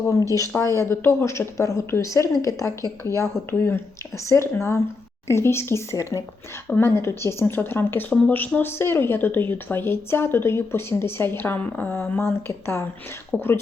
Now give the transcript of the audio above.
Дійшла я до того, що тепер готую сирники, так як я готую сир на львівський сирник. У мене тут є 700 г кисломолочного сиру, я додаю 2 яйця, додаю по 70 г манки та кукурудзяного.